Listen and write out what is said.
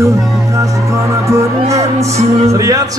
Græsset grønnere på den anden side. Så det er jer.